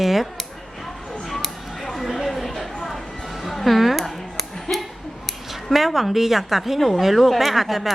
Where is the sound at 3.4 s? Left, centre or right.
Centre.